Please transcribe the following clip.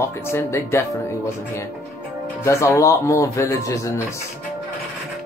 Markets in, they definitely wasn't here. There's a lot more villages in this.